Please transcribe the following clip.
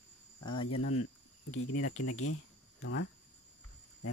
Ianon ge·gni dake dake donga.